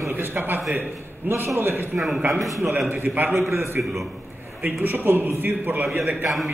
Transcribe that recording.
El que es capaz de no solo de gestionar un cambio, sino de anticiparlo y predecirlo, e incluso conducir por la vía de cambio.